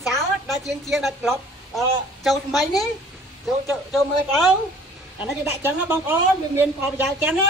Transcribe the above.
សោតដល់ជាងដែលក្លុបចូលថ្មីនេះចូលមើលទៅអានេះគេដាក់ចឹងណាបងប្អូនវាមានផលប្រយោជន៍ចឹង។